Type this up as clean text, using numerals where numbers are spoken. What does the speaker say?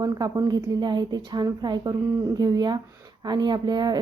कापून घेतलेले आहे, ते छान फ्राय करून घेऊया. आणि आपल्या.